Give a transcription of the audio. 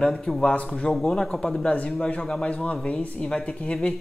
Lembrando que o Vasco jogou na Copa do Brasil e vai jogar mais uma vez e vai ter que reverter.